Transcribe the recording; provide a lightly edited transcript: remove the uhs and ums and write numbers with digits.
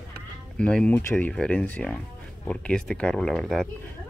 No hay mucha diferencia, porque este carro, la verdad,